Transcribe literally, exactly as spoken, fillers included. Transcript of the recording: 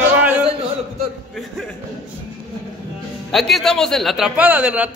Aquí estamos en la atrapada del ratón.